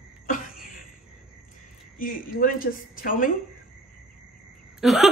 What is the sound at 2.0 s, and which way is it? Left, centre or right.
A woman's voice, left.